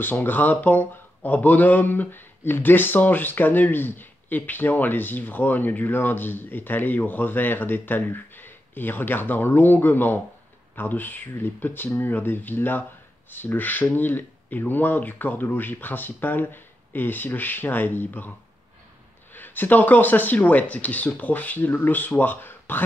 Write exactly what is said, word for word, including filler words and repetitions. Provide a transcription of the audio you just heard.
Son grimpant, en bonhomme, il descend jusqu'à Neuilly, épiant les ivrognes du lundi étalés au revers des talus, et regardant longuement, par-dessus les petits murs des villas, si le chenil est loin du corps de logis principal et si le chien est libre. C'est encore sa silhouette qui se profile le soir,